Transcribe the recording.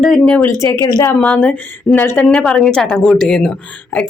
എന്നെ വിളിച്ചേക്കരുത് അമ്മാന്ന് ഇന്നലെ തന്നെ പറഞ്ഞ് ചട്ടം കൂട്ടിയിരുന്നു.